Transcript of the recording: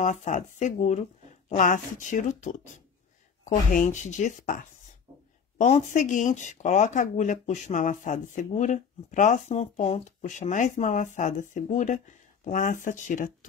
Laçada seguro, laço e tiro tudo. Corrente de espaço. Ponto seguinte, coloca a agulha, puxa uma laçada segura, no próximo ponto, puxa mais uma laçada segura, laça, tira tudo.